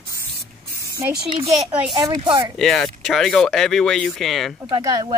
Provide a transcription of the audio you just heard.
Make sure you get like every part. Yeah, try to go every way you can. If I got it wet.